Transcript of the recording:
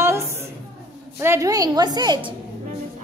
What are you doing? What's it?